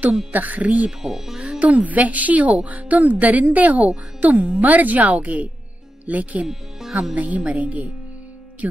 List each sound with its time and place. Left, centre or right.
0.3 s speech: right
1.0 s speech: centre
1.6 s a woman's voice: right